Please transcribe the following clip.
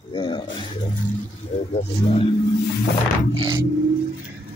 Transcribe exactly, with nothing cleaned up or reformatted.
Yeah, yeah, definitely.